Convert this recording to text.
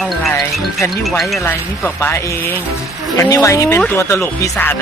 อะไรเพนนี่ไว้อะไรนี่ป๊าป๊าเองเพนนี่ไว้ที่เป็นตัวตลกปีศาจ